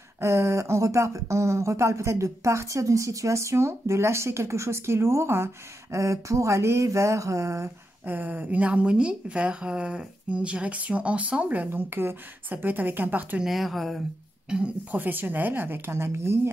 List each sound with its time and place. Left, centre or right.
0.2 s speech: right
8.0 s a woman's voice: right
13.4 s speech: centre
14.5 s a woman's voice: centre
15.0 s speech: right